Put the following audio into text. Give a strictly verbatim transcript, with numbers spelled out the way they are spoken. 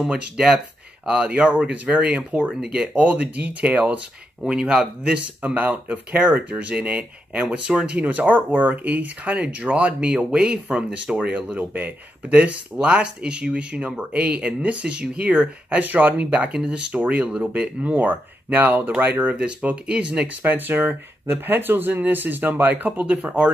Much depth. Uh, the artwork is very important to get all the details when you have this amount of characters in it. And with Sorrentino's artwork, he's kind of drawed me away from the story a little bit. But this last issue, issue number eight, and this issue here has drawn me back into the story a little bit more. Now, the writer of this book is Nick Spencer. The pencils in this is done by a couple different artists.